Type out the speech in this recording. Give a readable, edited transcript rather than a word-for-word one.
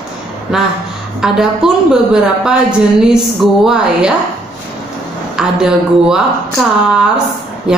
Nah, adapun beberapa jenis goa ya. Ada goa karst.